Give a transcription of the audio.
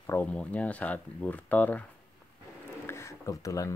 Promonya saat Burtor kebetulan.